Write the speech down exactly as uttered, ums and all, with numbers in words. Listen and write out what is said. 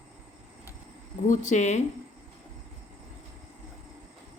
ঘুচে।